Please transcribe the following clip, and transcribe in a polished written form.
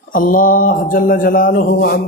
اللہ جل جلالہ و عم۔